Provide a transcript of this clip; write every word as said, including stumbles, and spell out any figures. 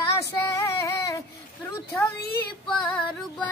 છે પૃથ્વી પર.